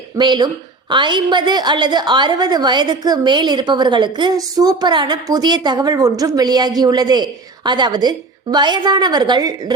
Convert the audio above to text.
மேலும் 50 அல்லது 60 வயதுக்கு மேல் இருப்பவர்களுக்கு சூப்பரான புதிய தகவல் ஒன்றும் வெளியாகியுள்ளது. அதாவது வயதானவர்கள்